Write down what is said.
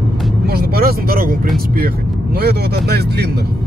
Можно по разным дорогам, в принципе, ехать, но это вот одна из длинных.